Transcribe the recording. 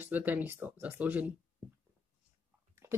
Čtvrté místo zasloužený.